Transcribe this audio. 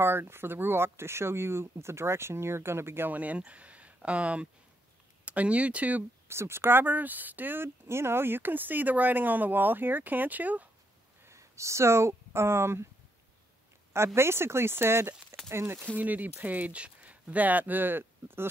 Hard for the Ruach to show you the direction you're going to be going in. And YouTube subscribers, dude, you know, you can see the writing on the wall here, can't you? So, I basically said in the community page that the